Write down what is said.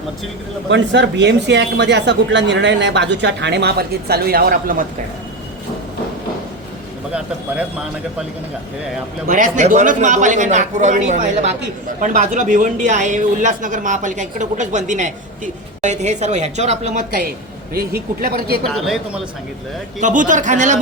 मच्छी विक्रीला पण सर, बीएमसी ॲक्टमध्ये असा कुठला निर्णय नाही, बाजूच्या ठाणे महापालिकेत चालू आहे, यावर आपलं मत काय? बघा, आता बऱ्याच महानगरपालिकेने घातलेले आहे आपल्या. बऱ्याच नाही, दोनच बऱ्याच नाही, दोन, नागपूर महापालिका, नागपूर आणि आणि बाकी. पण बाजूला भिवंडी आहे, उल्हासनगर महापालिका, इकडे कुठंच बंदी नाही. ती हे सर्व ह्याच्यावर आपलं मत काय आहे? म्हणजे ही कुठल्या प्रकारची एक कालही तुम्हाला सांगितलं की कबूतरखान्याला.